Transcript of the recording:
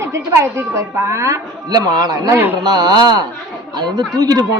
திருட்டு பாய தூக்கிட்டு போயிருப்பான். இல்லம்மா, நான் என்ன சொல்றேன்னா, அது வந்து தூக்கிட்டு போன.